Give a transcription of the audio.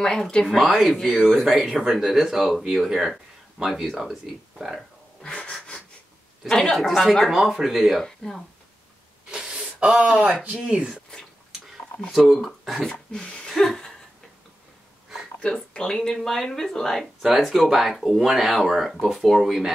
Might have different opinions. My view is very different to this whole view here. My view is obviously better. Just take them off for the video. No. Oh, jeez. So just cleaning my Invisalign. So let's go back 1 hour before we met.